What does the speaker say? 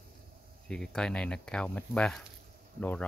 Thì cái cây này là cao 1m3, độ rộng.